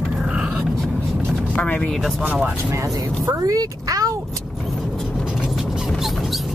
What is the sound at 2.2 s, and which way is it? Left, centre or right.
Speech, right.